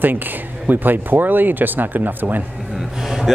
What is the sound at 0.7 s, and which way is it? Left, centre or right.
Speech, right.